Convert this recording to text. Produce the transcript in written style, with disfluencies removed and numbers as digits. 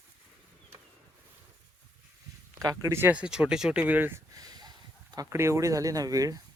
काकडीचे असे छोटे छोटे वेळ, काकडी एवढी झाली ना वेळ.